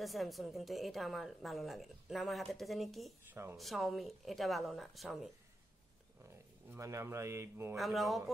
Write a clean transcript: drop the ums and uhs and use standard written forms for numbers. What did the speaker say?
Samsung, কিন্তু এটা আমার ভালো লাগে না। আমার হাতেরটা জানি কি শাওমি, এটা ভালো না শাওমি। মানে আমরা এই আমরা অপো।